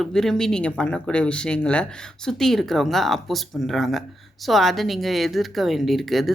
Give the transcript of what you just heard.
விரும்பி நீங்கள் பண்ணக்கூடிய விஷயங்களை சுற்றி இருக்கிறவங்க அப்போஸ் பண்ணுறாங்க. ஸோ அதை நீங்கள் எதிர்க்க வேண்டியிருக்கு.